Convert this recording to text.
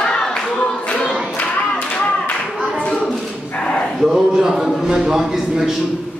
Ժողովուրդ ջան, խնդրում ենք հանգիստ, մենք շուտ։